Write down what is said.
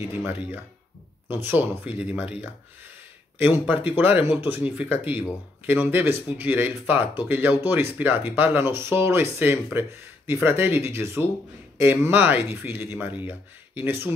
Di Maria. Non sono figli di Maria. È un particolare molto significativo che non deve sfuggire il fatto che gli autori ispirati parlano solo e sempre di fratelli di Gesù e mai di figli di Maria. In nessun